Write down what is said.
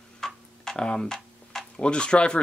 We'll just try for